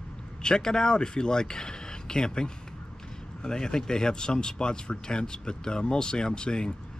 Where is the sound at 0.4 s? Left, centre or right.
Left.